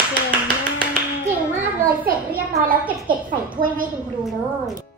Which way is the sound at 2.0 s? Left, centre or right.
Right.